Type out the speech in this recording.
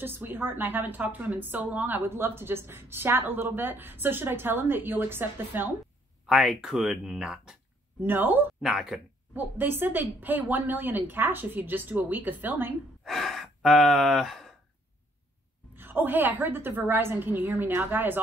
A sweetheart, and I haven't talked to him in so long. I would love to just chat a little bit. So should I tell him that you'll accept the film? I could not. No? No, I couldn't. Well, they said they'd pay $1 million in cash if you just do a week of filming. Oh, hey, I heard that the Verizon Can You Hear Me Now guy is